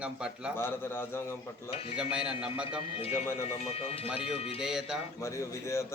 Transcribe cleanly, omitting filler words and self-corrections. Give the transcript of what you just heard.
పట్ల భారత రాజ్యాంగం పట్ల నిజమైన నమ్మకం నిజమైన నమ్మకం మరియు విధేయత. మరియు విధేయత.